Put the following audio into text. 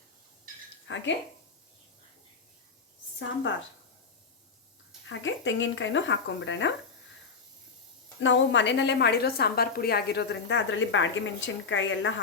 ಹಾಗೆ ಸಾಂಬಾರು, ಹಾಗೆ ತೆಂಗಿನಕಾಯಿನೂ ಹಾಕ್ಕೊಂಬಿಡೋಣ. ನಾವು ಮನೆಯಲ್ಲೇ ಮಾಡಿರೋ ಸಾಂಬಾರು ಪುಡಿ ಆಗಿರೋದ್ರಿಂದ ಅದರಲ್ಲಿ ಬ್ಯಾಡಗಿ ಮೆಣಸಿನ್ಕಾಯಿ ಎಲ್ಲ.